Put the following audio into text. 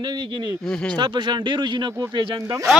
نه وي ګینې، ستا په شان ډېرو جینکو پېژندم.